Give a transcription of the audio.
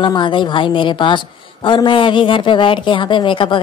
आ गई भाई मेरे पास, और मैं अभी घर पे बैठ के यहाँ पे मेकअप।